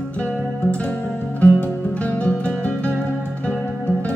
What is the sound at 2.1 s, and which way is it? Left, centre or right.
Music, left.